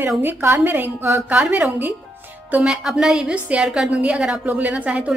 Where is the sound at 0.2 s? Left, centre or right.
Right.